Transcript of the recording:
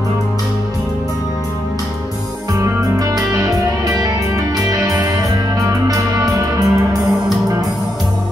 (no speech)